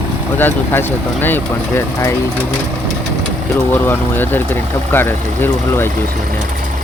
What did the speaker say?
વધારે થશે તો નહીં, પણ જે થાય એ જોવું. જીરું ઓરવાનું હોય અધર કરીને ઠપકારે છે, જીરું હલવાઈ ગયું છે ને.